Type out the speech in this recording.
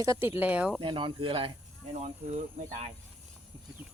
นี่ก็ติดแล้ว แน่นอนคืออะไร แน่นอนคือไม่ตาย